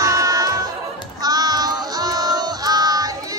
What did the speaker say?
How old are you?